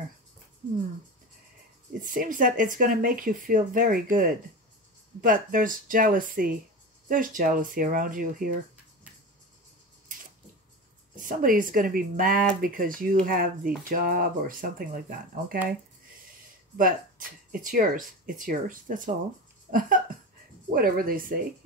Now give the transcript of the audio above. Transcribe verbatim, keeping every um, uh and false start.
Hmm. It seems that it's gonna make you feel very good, but there's jealousy. There's jealousy around you here. Somebody's gonna be mad because you have the job or something like that, okay? But it's yours. It's yours. That's all. Whatever they say.